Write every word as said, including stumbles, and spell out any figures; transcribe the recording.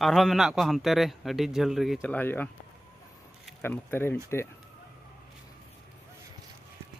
ᱟᱨᱦᱚᱸ ᱢᱮᱱᱟᱜ ᱠᱚᱣᱟ ᱦᱟᱱᱛᱮ ᱨᱮ, ᱟᱹᱰᱤ ᱡᱷᱟᱹᱞ ᱨᱮᱜᱮ ᱪᱟᱞᱟᱜ ᱦᱩᱭᱩᱜᱼᱟ। ᱱᱚᱛᱮ ᱨᱮ ᱢᱤᱫᱴᱮᱡ।